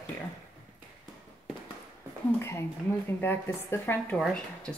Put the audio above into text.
Here. Okay, moving back, this is the front door. Just